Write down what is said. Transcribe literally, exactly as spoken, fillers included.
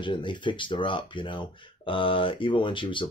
They fixed her up, you know. Uh, even when she was a